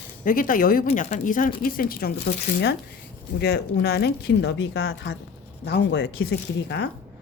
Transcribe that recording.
여기다 여유분 약간 2, 3, 2cm 정도 더 주면 우리가 원하는 긴 너비가 다 나온 거예요. 깃의 길이가.